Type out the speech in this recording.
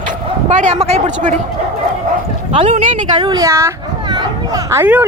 பாடி, அம்மா கை பிடிச்சிக்கோடி. அழுவுனே இன்னைக்கு அழுவலையா? அழுவ.